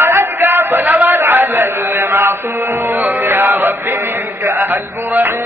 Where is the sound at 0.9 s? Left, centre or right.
Right.